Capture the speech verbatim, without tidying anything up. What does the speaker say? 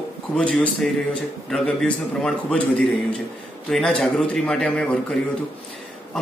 ખૂબ જ યુઝ થઈ રહ્યો છે, ડ્રગ અબ્યુઝનું પ્રમાણ ખૂબ જ વધી રહ્યું છે, તો એના જાગૃતિ માટે અમે વર્ક કર્યું હતું.